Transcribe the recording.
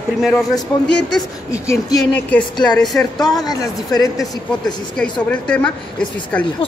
Primeros respondientes y quien tiene que esclarecer todas las diferentes hipótesis que hay sobre el tema es Fiscalía.